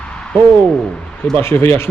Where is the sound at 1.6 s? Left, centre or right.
Left.